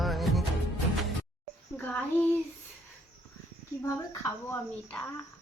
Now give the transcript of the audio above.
Guys, কিভাবে খাবো আমি এটা?